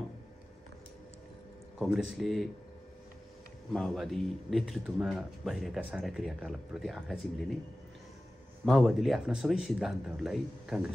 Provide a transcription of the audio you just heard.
कङ्ग्रेसले माओवादी नेतृत्वमा भइरहेका सारा क्रियाकलापप्रति आँखा चिम्लिने, माओवादीले आफ्ना सबै सिद्धान्तहरूलाई काङ्ग्रेस।